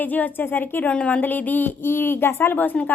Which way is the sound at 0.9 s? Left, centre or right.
Left.